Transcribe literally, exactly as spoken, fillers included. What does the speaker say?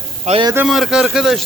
A Y D marka arkadaşlar.